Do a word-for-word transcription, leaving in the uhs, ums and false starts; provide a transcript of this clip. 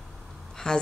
Has